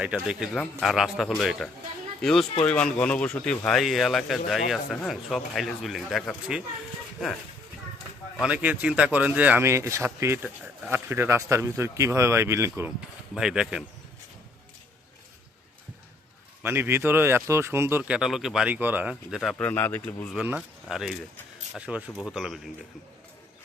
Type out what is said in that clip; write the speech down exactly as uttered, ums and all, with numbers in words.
এটা দেখে দিলাম। আর রাস্তা হলো এটা। হিউজ পরিমাণ ঘনবসতি ভাই, এই এলাকায় যাই আছে, হ্যাঁ, সব হাইলেস বিল্ডিং দেখাচ্ছি। হ্যাঁ, অনেকে চিন্তা করেন যে আমি সাত ফিট আট ফিটের রাস্তার ভিতরে কীভাবে ভাই বিল্ডিং করুন। ভাই দেখেন, মানে ভিতরে এত সুন্দর ক্যাটালগে বাড়ি করা, যেটা আপনারা না দেখলে বুঝবেন না। আর এই যে আশেপাশে বহুতলা বিল্ডিং দেখেন।